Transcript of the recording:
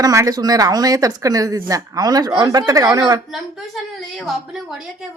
ಮಾಡ್ಲಿ ಸುಮ್ಮನೆ, ಅವನೇ ತರ್ಸ್ಕೊಂಡಿರೋದಿದ್ನ. ಅವ್ನ ಬರ್ತಡೆ ಅವನೇ. ನಮ್ ಟ್ಯೂಷನ್ ಅಲ್ಲಿ ಒಬ್ಬನಿಗೆ ಹೊಡಿಯಕ್ಕೆ.